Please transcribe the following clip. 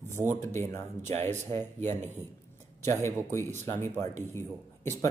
Vote देना जायज़ है या नहीं, चाहे वो कोई इस्लामी पार्टी ही हो। इस पर।